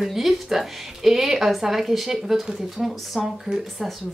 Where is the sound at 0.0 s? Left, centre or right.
Centre.